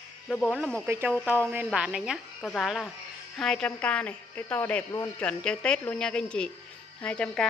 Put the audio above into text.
Lô 4 là một cây trâu to nguyên bản này nhá, có giá là 200k này, cây to đẹp luôn, chuẩn chơi Tết luôn nha các anh chị. 200k.